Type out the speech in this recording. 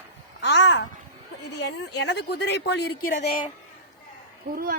ஆ, இது எனது குதிரை போல் இருக்கிறதே. குரு.